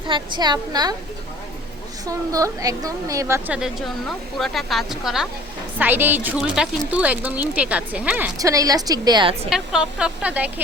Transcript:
থাকছে আপনার সুন্দর একদম মেয়ে বাচ্চাদের জন্য পুরোটা কাজ করা। সাইডে এই ঝুলটা কিন্তু একদম ইনটেক আছে, হ্যাঁ, পিছনে ইলাস্টিক দেয়া আছে। আর ক্রপ টপটা দেখে।